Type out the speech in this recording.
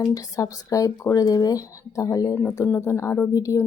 Subscribe করে দেবে, তাহলে নতুন নতুন আরও ভিডিও।